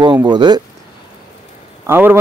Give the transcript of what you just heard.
போகும்போது அவர்.